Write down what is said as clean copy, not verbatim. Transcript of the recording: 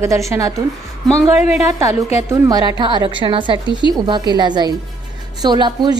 मार्गदर्शनातून मंगळवेढा तालुक्यातून मराठा आरक्षणासाठीही उभा केला जाईल. सोलापूर.